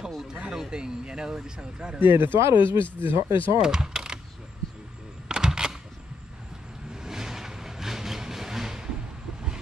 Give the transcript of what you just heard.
Whole throttle thing, you know, this whole throttle. Yeah, the throttle is hard.